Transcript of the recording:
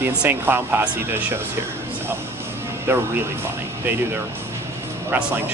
The Insane Clown Posse does shows here, so they're really funny. They do their wrestling.